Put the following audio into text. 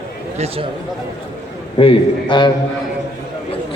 Geç abi. Hey.